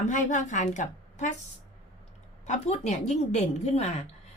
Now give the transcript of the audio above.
ำให้พระอังคารกับ พระพุธเนี่ยยิ่งเด่นขึ้นมา